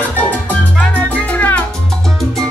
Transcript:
¡Mano dura!